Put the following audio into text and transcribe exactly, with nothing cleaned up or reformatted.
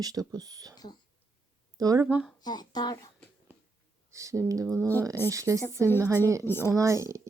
Dokuz. Tamam. Doğru mu? Evet, doğru. Şimdi bunu yetmiş iki, eşleşsin mi? Hani sıfır üç, yetmiş dokuz. onay.